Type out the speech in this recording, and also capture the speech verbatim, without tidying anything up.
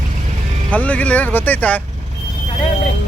ಹಲ್ಲು ಗಿಲ್ಲು ಏನಾದ್ರು ಗೊತ್ತಾಯ್ತಾ?